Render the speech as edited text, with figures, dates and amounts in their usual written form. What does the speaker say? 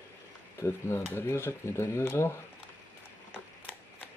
Тут надо резать, не дорезал.